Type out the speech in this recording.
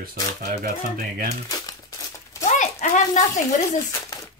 Yourself. I've got something again. What? I have nothing. What is this?